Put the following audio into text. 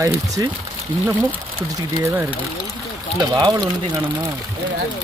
ஆயிடுச்சு, இன்னமும் துடிச்சுக்கிட்டே தான் இருக்கு. இல்லை வாவல் ஒன்றுத்தையும் காணுமோ?